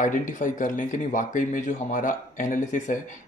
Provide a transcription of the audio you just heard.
Identify कर लें कि नहीं वाकई में जो हमारा एनालिसिस है।